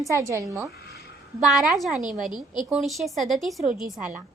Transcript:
जन्म 12 जानेवारी 1937 रोजी झाला.